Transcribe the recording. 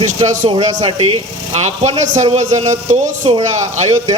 प्रतिष्ठा सोहळ्यासाठी आपण सर्वजण तो सोहळा अयोध्या.